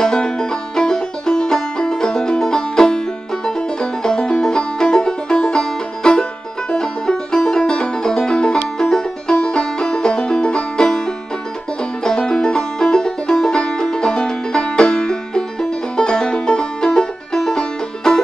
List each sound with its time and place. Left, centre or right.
0.0 s music: centre
12.0 s music: centre